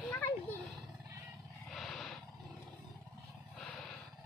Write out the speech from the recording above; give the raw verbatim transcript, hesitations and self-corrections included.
Nakalding.